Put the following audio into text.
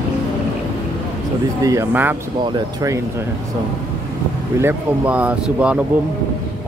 So this is the maps about the train. So we left from Suvarnabhumi.